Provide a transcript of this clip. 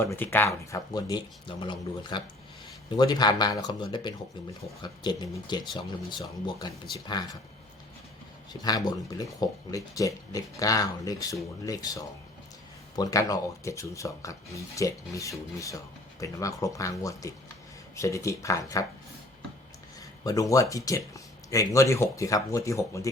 ดวันที่9นี่ครับงวดนี้เรามาลองดูกันครับ ในงวดที่ผ่านมาเราคำนวณได้เป็น 6 1 เป็น 6 ครับ 7 1 เป็น 7 2 1 เป็น 2 บวกกันเป็น 15 ครับ 15 บวก 1 เป็นเลข 6 เลข 7 เลข 9 เลข 0 เลข 2 ผลการออกออก 702 ครับ มี 7 มี 0 มี 2 เป็นว่าครบ 5 งวดติด สถิติผ่านครับ มาดูงวดที่7เอ้ยงวดที่6สิครับ งวดที่ 6 วันที่